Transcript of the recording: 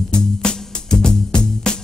(no speech)